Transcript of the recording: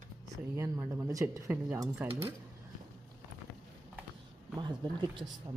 So ఇవి అనమాట మన చెట్టు పైన జామకాయలు. మా హస్బెండ్కి ఇచ్చేస్తాము.